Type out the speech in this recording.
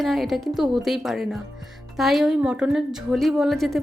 না, এটা কিন্তু হতেই পারে না। তাই ওই মটনের ঝোলই বলা যেতে।